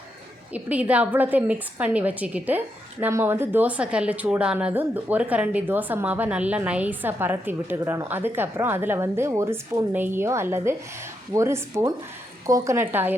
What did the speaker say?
இப்படி இதை அவ்வளோத்தையும் மிக்ஸ் பண்ணி வச்சுக்கிட்டு நம்ம வந்து தோசைக்கல் சூடானதும் ஒரு கரண்டி தோசை மாவை நல்லா நைஸாக பரத்தி விட்டுக்கிடணும். அதுக்கப்புறம் அதில் வந்து ஒரு ஸ்பூன் நெய்யோ அல்லது ஒரு spoon coconut oil.